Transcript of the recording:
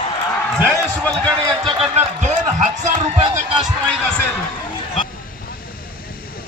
जयेश वलगणे यांच्याकडनं 2000 रुपयाचा cash price असेल.